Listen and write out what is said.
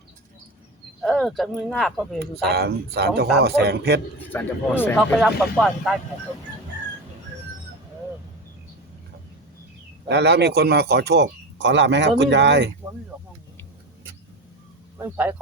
เออก็มีหน้าก็เห็นกัน ศาลเจ้าพ่อแสงเพชร ศาลเจ้าพ่อแสง เขาก็รับกับป้อนกัน แล้วมีคนมาขอโชค ขอลาภไหมครับ คุณยาย บ่มีหรอก มันไฟ